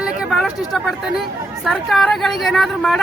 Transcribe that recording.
ಹೇಳಲಿಕ್ಕೆ ಬಹಳಷ್ಟು ಇಷ್ಟಪಡ್ತೇನೆ. ಸರ್ಕಾರಗಳಿಗೆ ಏನಾದ್ರೂ ಮಾಡ.